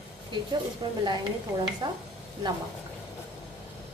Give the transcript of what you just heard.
ठीक है, उसमें मिलाएंगे थोड़ा सा नमक।